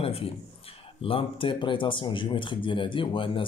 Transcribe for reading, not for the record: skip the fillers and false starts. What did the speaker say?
L'infini. L'interprétation géométrique ديال هادي هو ان.